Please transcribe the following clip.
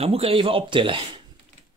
Dan moet ik even optillen.